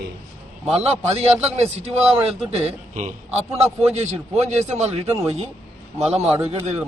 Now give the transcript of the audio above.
మళ్ళా 10 గంటలకు నేను సిటీ పోదామని వెళ్తుంటే అప్పుడు నాకు ఫోన్ చేసిండు. ఫోన్ చేస్తే మళ్ళీ రిటర్న్ పోయి మళ్ళీ మా అడ్వకేట్ దగ్గర.